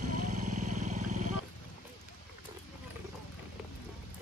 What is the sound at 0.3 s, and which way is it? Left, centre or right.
Vehicle, right.